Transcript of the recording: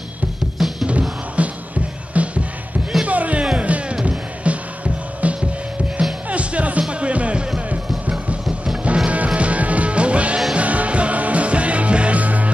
Výborne! Ešte raz opakujeme. When I'm gonna shake it.